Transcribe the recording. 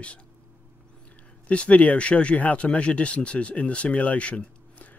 This video shows you how to measure distances in the simulation.